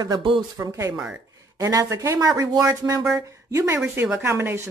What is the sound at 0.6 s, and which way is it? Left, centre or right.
A woman's voice, right.